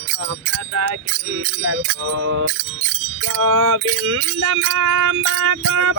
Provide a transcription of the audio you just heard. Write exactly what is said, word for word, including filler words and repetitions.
బ్రతకిందకో Govindamamba.